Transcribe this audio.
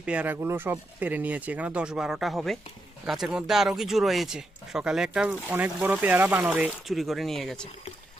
পেয়ারাগুলো সব পেরে নিয়েছি, এখানে 10-12টা হবে। গাছের মধ্যে আরও কিছু রয়েছে। সকালে একটা অনেক বড় পেয়ারা বানরে চুরি করে নিয়ে গেছে।